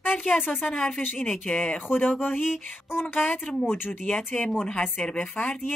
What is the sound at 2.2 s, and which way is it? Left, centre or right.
Speech, left.